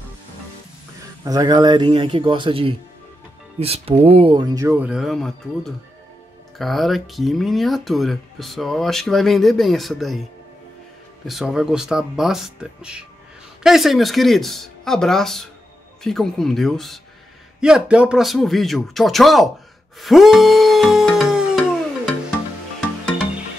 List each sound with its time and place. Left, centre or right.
1.2 s speech: centre
11.2 s speech: centre
20.0 s a sound: centre